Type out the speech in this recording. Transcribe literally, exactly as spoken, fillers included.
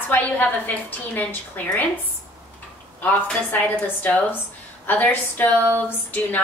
Why you have a fifteen inch clearance off the side of the stoves. Other stoves do not.